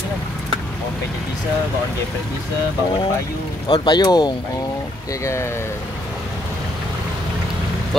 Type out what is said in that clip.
Bawon pecet bisa, bawon geprek bisa, bawon payung. Bawon payung. Oke guys.